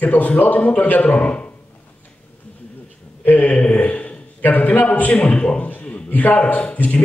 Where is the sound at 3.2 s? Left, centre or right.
Left.